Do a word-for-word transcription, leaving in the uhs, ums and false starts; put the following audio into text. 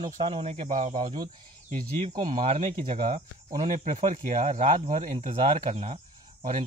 नुकसान होने के बावजूद इस जीव को मारने की जगह उन्होंने प्रेफर किया रात भर इंतज़ार करना और।